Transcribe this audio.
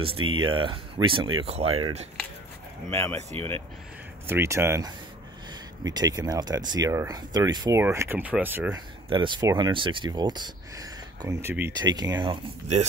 Is the recently acquired Mammoth unit, 3-ton. Be taking out that ZR34 compressor. That is 460 volts. Going to be taking out this.